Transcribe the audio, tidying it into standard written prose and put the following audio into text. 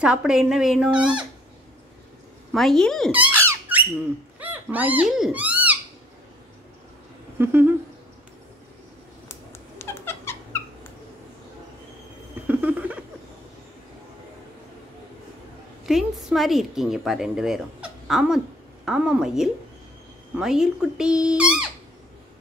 சாப்பிட என்ன வேணும்? மயில். மயில். ட்வின்ஸ் மாதிரி இருக்கீங்கப்பா ரெண்டு பேரும். ஆமாம் ஆமாம், மயில் மயில் குட்டி.